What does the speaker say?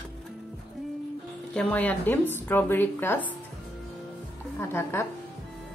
এতিয়া মই ইয়াত দিম ষ্ট্ৰবেৰী ক্ৰাছ আধা কাপ।